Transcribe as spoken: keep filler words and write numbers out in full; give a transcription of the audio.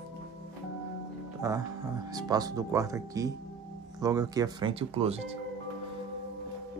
Tá? Espaço do quarto aqui, logo aqui à frente o closet.